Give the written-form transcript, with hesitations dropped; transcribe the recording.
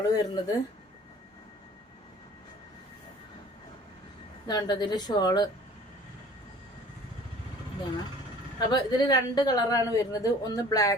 വരുന്നത് ഇതാണ്ട് ഇതിന്റെ ഷോള് ഇതാണ്. അപ്പൊ ഇതിൽ രണ്ട് കളറാണ് വരുന്നത്. ഒന്ന് ബ്ലാക്ക്.